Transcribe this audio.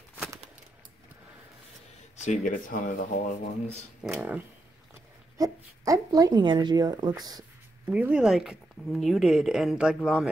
So you get a ton of the holo ones. Yeah. That lightning energy looks really, like, muted and, like, vomit.